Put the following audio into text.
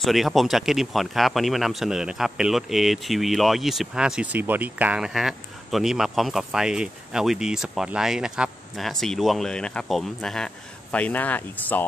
สวัสดีครับผมจากเกตอิมพอร์ตครับวันนี้มานำเสนอนะครับเป็นรถ ATV 125 cc body กลางนะฮะตัวนี้มาพร้อมกับไฟ LED Spotlight นะครับนะฮะ4ดวงเลยนะครับผมนะฮะไฟหน้าอีก